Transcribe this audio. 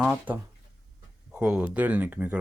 Холодильник, мікро.